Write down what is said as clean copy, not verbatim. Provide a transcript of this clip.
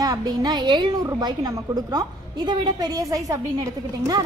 அப்படின்னா 700 ரூபாய்க்கு நம்ம கொடுக்குறோம். இதை விட பெரிய சைஸ் அப்படின்னு எடுத்துக்கிட்டிங்கன்னா.